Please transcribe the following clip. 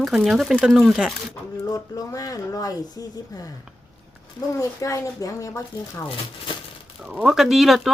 ข้าวเหนียวคือเป็นตะนุ่มแท้ ลดลงมา 145 เบิ่งแม่จ้อยในเปียงแม่บ่กินข้าว โอ้ ก็ดีแล้วตั